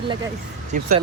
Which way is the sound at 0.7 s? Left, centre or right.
Right.